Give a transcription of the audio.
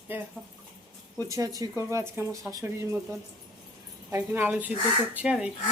দেখো পুছাছি করবো আজকে আমার শাশুড়ির মতন। আর এখানে আলু সিদ্ধ করছি, আর এখানে।